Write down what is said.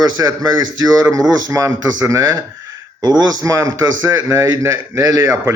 Göstermek istiyorum Rus mantısını. Rus mantısı neyle yapılıyor?